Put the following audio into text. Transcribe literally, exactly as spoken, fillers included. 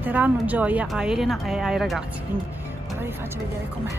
Porteranno gioia a Elena e ai ragazzi, quindi ora vi faccio vedere com'è.